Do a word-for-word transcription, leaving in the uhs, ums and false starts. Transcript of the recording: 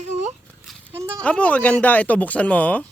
Oo. Ganda nga. Abo, kaganda. Ito, buksan mo, oh.